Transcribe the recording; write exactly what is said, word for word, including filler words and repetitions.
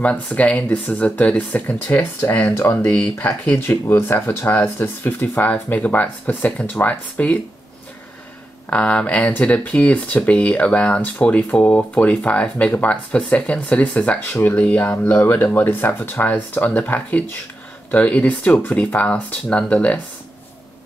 Once again, this is a thirty second test, and on the package it was advertised as fifty-five megabytes per second write speed. Um, and it appears to be around forty-four, forty-five megabytes per second, so this is actually um, lower than what is advertised on the package, though it is still pretty fast nonetheless.